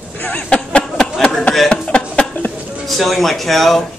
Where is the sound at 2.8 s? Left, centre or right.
Centre.